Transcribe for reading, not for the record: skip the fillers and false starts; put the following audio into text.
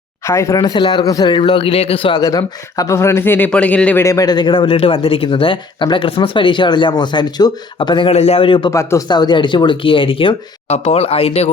Hi friends, എല്ലാവർക്കും cell ബ്ലോഗിലേക്ക് സ്വാഗതം. അപ്പോൾ ഫ്രണ്ട്സ്, ഇനിയിപ്പോൾ ഇങ്ങനെ വീഡിയോ നിങ്ങളുടെ മുന്നിട്ട് വന്നിരിക്കുന്നത് നമ്മുടെ ക്രിസ്മസ് പരീക്ഷകളെല്ലാം അവസാനിച്ചു. അപ്പോൾ നിങ്ങളെല്ലാവരും ഇപ്പോൾ 10 ദിവസത്തെ അവധി അടിച്ചു പൊളിക്കുകയായിരിക്കും. അപ്പോൾ അതിന്റെ